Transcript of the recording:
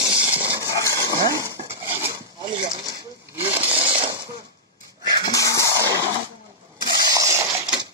হ্যাঁ।